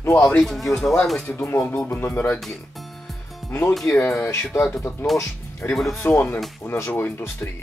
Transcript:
Ну а в рейтинге узнаваемости, думаю, он был бы номер один. Многие считают этот нож революционным в ножевой индустрии.